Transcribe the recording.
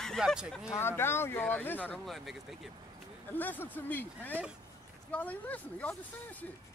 You gotta check in. Calm down, y'all. Yeah, you know them little niggas, they get paid. And listen to me, man. Y'all ain't listening. Y'all just saying shit.